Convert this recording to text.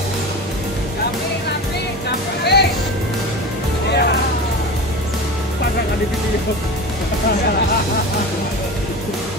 Jumping, jumping, jumping. Pakai di video.